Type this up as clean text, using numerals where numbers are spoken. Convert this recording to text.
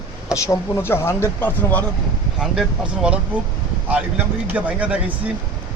আর সম্পূর্ণ হচ্ছে 100% waterproof, 100% waterproof. আর এগুলো আমরা ইট দিয়ে ভাঙ্গা দেখাইছি।